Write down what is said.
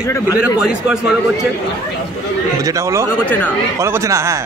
কিন্তু এটা police course follow করছে। যেটা হলো ফলো করছে না। ফলো করছে না, হ্যাঁ।